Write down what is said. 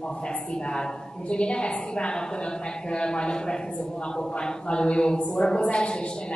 A fesztivál. Úgyhogy én ehhez kívánok Önöknek majd a következő hónapokban nagyon jó szórakozást, és tényleg.